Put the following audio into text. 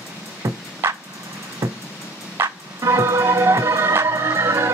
(no speech)